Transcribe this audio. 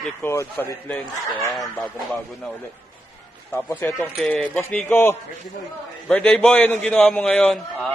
Likod, palit lens. Ayan, bagong-bago na ulit. Tapos itong kay Boss Nico. Birthday boy, anong ginawa mo ngayon?